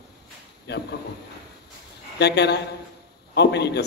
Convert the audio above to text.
ये आपका हो गया। क्या कह रहा है, how many?